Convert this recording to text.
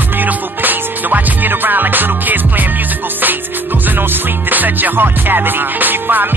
Beautiful piece to watch you get around like little kids playing musical seats. Losing on sleep to touch your heart cavity. If you find me.